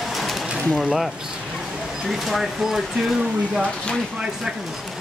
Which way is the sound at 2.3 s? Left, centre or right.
Centre.